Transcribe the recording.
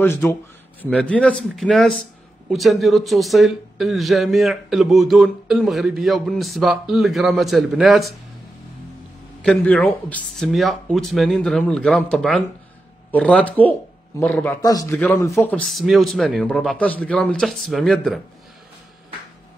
كنتواجدوا في مدينة مكناس وتنديروا التوصيل لجميع المدن المغربية. وبالنسبة للغرامات البنات كنبيعوا ب 680 درهم للغرام. طبعا الرادكو من 14 غرام الفوق ب 680، من 14 غرام لتحت 700 درهم.